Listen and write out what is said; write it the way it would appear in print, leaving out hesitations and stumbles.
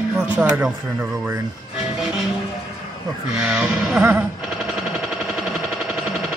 Not tied on for another win. Fucking hell.